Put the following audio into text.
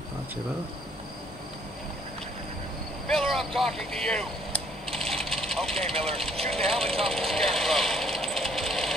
Bare til hvad? Miller, I'm talking to you. Okay, Miller, shoot the helmets off the scarecrow.